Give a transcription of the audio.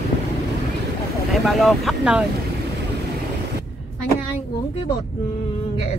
Đây ba lô khắp nơi. Anh ơi, anh uống cái bột nghệ.